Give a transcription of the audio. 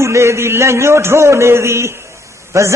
နေသည်၊ လက်ညှိုးထိုးနေသည်။ ပါးစ